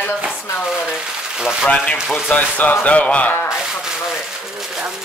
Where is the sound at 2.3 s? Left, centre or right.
Left.